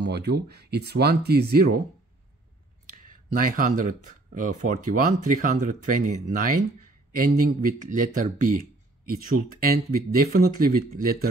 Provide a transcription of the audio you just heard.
Module. It's 1T0 941 329, ending with letter B. It should end with definitely with letter